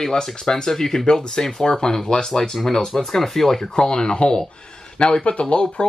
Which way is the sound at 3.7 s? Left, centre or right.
Left.